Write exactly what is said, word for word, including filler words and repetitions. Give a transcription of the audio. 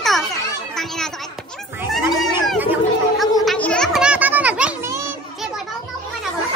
Ito. Putang ina to. Oh, putang ina. Alam ko na, tama na, gray, man. Sige, boy, maupo ka na, boy.